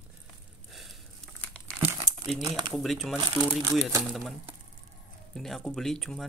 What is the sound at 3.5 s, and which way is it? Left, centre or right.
Speech, centre.